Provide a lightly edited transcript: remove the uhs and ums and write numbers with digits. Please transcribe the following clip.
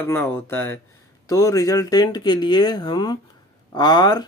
करना होता है। तो रिजल्टेंट के लिए हम आर।